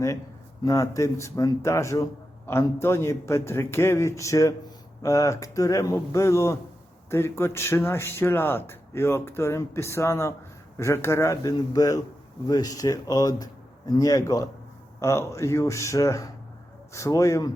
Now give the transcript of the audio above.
Na tym cmentarzu Antoni Petrykiewicz, któremu było tylko 13 lat i o którym pisano, że karabin był wyższy od niego. A już w swoim